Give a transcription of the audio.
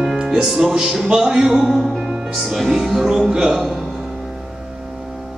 Я снова сжимаю в своих руках.